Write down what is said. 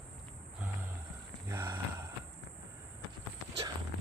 아, 야, 참.